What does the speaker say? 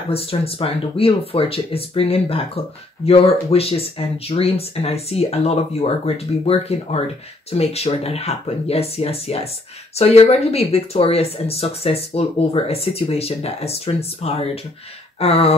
Was transpiring. The Wheel of Fortune is bringing back your wishes and dreams, and I see a lot of you are going to be working hard to make sure that happen. Yes, yes, yes. So you're going to be victorious and successful over a situation that has transpired.